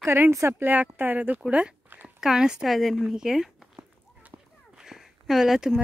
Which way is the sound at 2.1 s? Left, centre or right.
Centre.